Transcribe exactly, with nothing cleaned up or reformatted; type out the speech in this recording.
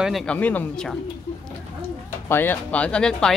Ini kami nom cha. Paya, pa, pa.